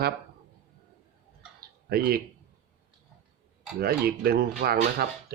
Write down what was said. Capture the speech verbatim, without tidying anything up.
ครับ เหลืออีก เหลืออีกหนึ่งฝั่งนะครับ